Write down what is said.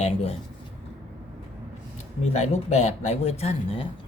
งด้วย มีหลายรูปแบบหลายเวอร์ชั่นนะ